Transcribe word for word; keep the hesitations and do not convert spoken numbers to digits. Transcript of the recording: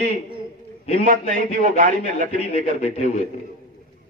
हिम्मत नहीं थी, वो गाड़ी में लकड़ी लेकर बैठे हुए थे।